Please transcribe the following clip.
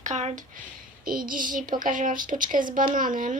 Card. I dzisiaj pokażę wam sztuczkę z bananem.